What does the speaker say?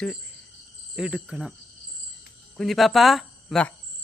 എടുക്കണം. കുഞ്ഞിപ്പാപ്പാ വാ.